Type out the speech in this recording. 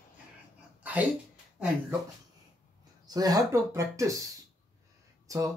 High and low. So you have to practice. So.